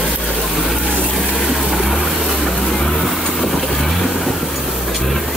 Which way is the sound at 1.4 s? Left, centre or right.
Centre.